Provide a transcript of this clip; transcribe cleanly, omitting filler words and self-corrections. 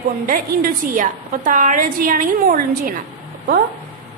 കൊണ്ട് ഇൻറ്റു ചെയ്യുക. അപ്പോൾ താഴെ ചെയ്യുകയാണെങ്കിൽ മുകളിലും ചെയ്യണം. അപ്പോൾ